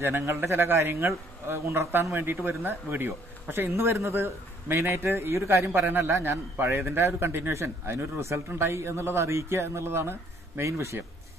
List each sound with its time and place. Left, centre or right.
0.0 s a man's voice: right